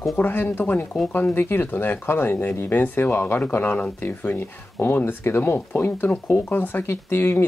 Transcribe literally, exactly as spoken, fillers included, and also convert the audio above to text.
ここら辺とかに交換できるとね、かなりね、利便性は上がるかななんていうふうに思うんですけども、ポイントの交換先っていう意味。